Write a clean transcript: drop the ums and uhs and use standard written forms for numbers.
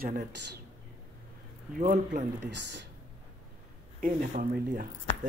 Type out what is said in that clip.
Janet, you all planned this. Hii ni familia.